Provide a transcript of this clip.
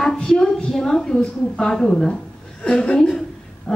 थियो थिएन त्यो उसको पाटो होला, तर पनि।